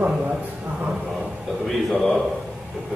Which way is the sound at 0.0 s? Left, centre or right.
Right.